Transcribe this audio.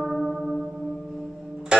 (no speech)